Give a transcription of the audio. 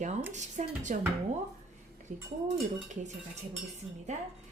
13.5 그리고 이렇게 제가 재보겠습니다.